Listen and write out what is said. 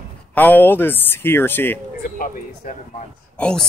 How old is he or she? He's a puppy. He's 7 months. Oh,